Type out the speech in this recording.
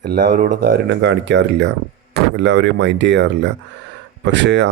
എല്ലാവരോടും കാരുണ്യം കാണിക്കാറില്ല, എല്ലാവരെയും മൈൻഡ് ചെയ്യാറില്ല. പക്ഷേ.